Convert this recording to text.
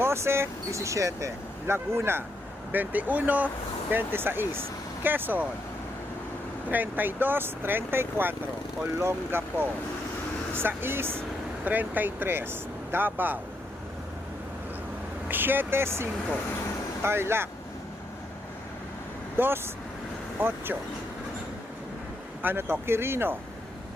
12, 17, Laguna. 21, 26, Quezon. 32, 34, Olongapo. 6, 33, Davao. 7, 5, Tarlac. 2, 8. Ano to? Quirino.